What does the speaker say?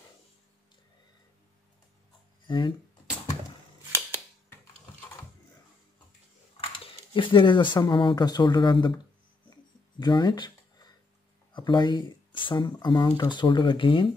And if there is some amount of solder on the joint, apply some amount of solder again.